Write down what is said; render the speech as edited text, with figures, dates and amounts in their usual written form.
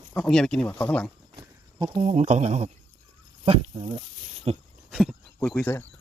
เอาเงียไปกินดีกว่า เขาข้างหลัง โอ้โห มันเขาข้างหลังครับ ไป คุยคุยเสีย